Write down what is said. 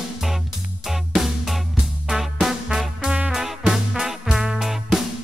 (no speech)